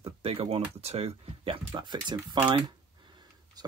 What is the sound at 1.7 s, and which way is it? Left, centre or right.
Speech, right.